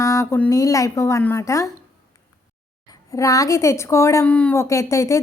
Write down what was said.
నాకు నీళ్ళు అయిపోవు అనమాట. రాగి తెచ్చుకోవడం ఒక ఎత్తు అయితే.